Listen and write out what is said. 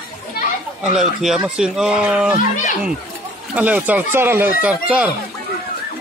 A hleuh thiam asin aw. A hleuh char char, a hleuh char char.